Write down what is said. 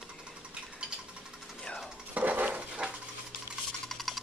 Yo.